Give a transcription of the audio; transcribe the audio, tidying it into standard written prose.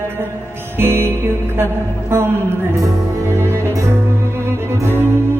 필요가 없네.